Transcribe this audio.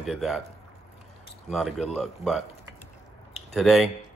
Did that. Not a good look, but today